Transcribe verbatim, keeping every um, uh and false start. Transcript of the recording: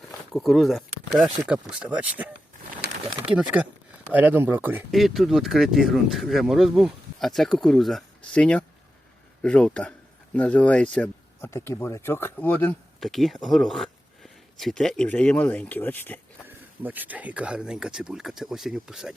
Кукуруза краще капуста, бачите? Така пекіночка, а рядом брокколі. І тут відкритий ґрунт. Вже мороз був, а це кукуруза. Синя, жовта. Називається отакий бурячок воден, такий горох. Цвіте і вже є маленький, бачите? Бачите, яка гарненька цибулька. Це осінню посадять.